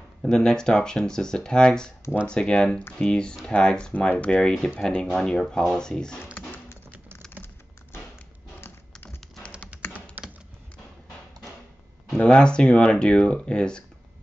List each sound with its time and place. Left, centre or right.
0.2 s speech: centre
6.3 s dog: left
10.2 s typing: right
12.2 s speech: centre